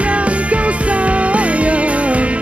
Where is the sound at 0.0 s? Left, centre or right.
Right.